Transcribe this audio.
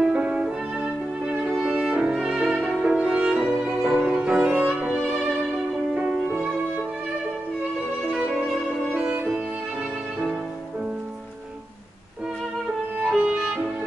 (no speech)